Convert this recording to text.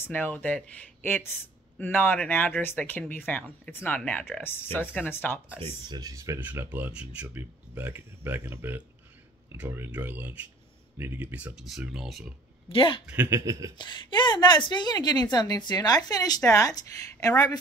Know that it's not an address that can be found. It's not an address. So it's going to stop us. Stacey said she's finishing up lunch and she'll be back in a bit. I told her to enjoy lunch. Need to get me something soon also. Yeah. Yeah, now speaking of getting something soon, I finished that. And right before